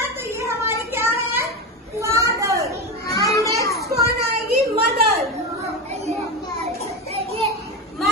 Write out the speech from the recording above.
तो ये हमारे क्या है? फादर। नेक्स्ट कौन आएगी? मदर।